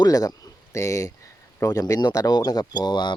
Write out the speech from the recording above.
เลยครับ แต่เราจำเป็นต้องตัดออกนะครับเพราะว่า